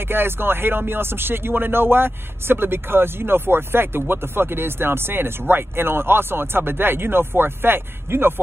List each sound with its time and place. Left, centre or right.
0.0 s speech: right